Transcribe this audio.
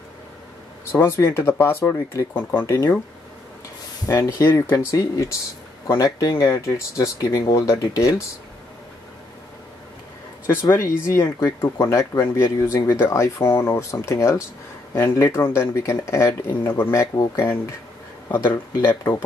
So once we enter the password, we click on continue, and here you can see it's connecting and it's just giving all the details. So it's very easy and quick to connect when we are using with the iPhone or something else, and later on then we can add in our MacBook and other laptop.